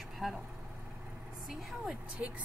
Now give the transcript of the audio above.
Petal. See how it takes